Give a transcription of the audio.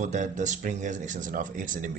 That the spring has an extension of 8 cm.